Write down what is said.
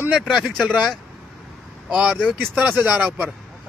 सामने ट्रैफिक चल रहा है और देखो किस तरह से जा रहा है ऊपर।